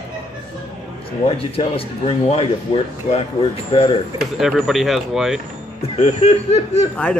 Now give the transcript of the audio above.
So why'd you tell us to bring white if black works better? Because everybody has white. I